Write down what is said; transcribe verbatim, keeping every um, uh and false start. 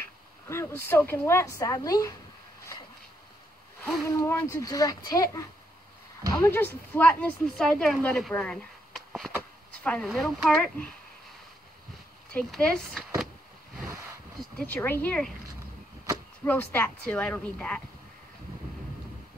It was soaking wet, sadly. Okay. Moving more into direct hit. I'm gonna just flatten this inside there and let it burn. Let's find the middle part. Take this. Just ditch it right here. Let's roast that too. I don't need that.